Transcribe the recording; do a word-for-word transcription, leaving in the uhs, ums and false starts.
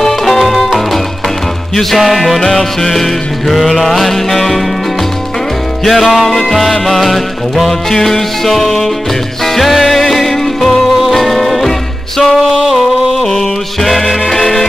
You're someone else's girl, I know. Yet all the time I want you so. It's shameful, so shameful.